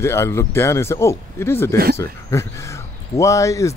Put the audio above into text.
I looked down and said, oh, it is a dancer. Why is